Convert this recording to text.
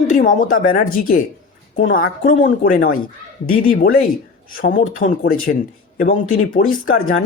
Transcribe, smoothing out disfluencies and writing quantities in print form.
মমতা ব্যানার্জিকে কোনো আক্রমণ করে নয়, দিদি বলেই সমর্থন করেছেন এবং তিনি পরিষ্কার জানিয়ে।